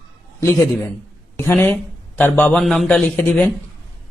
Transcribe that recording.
লিখে দিবেন। এখানে তার বাবার নামটা লিখে দিবেন।